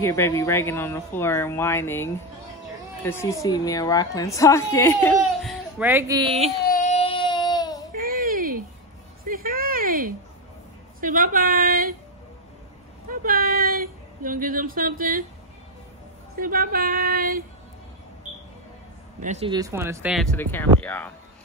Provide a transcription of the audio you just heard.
Hear baby Reagan on the floor and whining because she see me and Rocklyn talking. Reggie. Hey. Say hi. Say bye-bye. Bye-bye. You gonna give them something? Say bye-bye. Then she just want to stare into the camera, y'all.